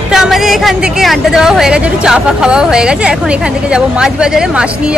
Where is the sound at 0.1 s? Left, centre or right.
Centre.